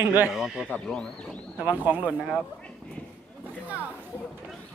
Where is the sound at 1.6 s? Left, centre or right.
Right.